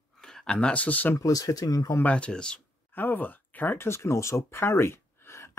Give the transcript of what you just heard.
And that's as simple as hitting in combat is. However, characters can also parry.